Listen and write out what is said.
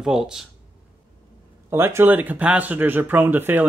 volts. Electrolytic capacitors are prone to fail.